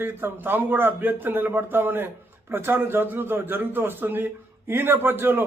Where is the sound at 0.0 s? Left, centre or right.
Right.